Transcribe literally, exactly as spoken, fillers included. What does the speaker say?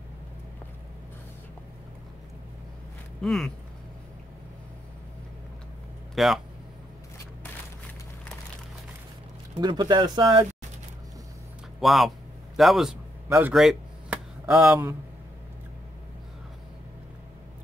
Mmm. Yeah. I'm gonna put that aside. Wow. That was, that was great. Um,